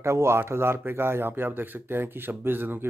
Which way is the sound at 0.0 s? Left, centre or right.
Right.